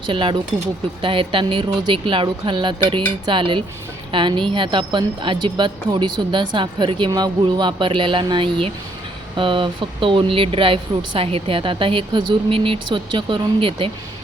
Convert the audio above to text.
लाडू खूप उपयुक्त आहेत. त्यांनी रोज एक लाडू खाल्ला तरी चालेल. आणि ह्यात आपण अजिबात थोडीसुद्धा साखर किंवा गूळ वापरलेला नाही आहे, फक्त only dry fruits आहेत ह्यात. आता हे खजूर मी नीट स्वच्छ करून घेते.